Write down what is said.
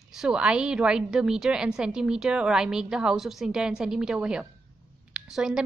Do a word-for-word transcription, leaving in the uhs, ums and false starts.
So I write the meter and centimeter, or I make the house of meter and centimeter over here. So in the